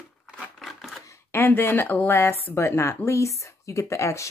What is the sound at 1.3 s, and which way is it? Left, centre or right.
A woman's voice, left.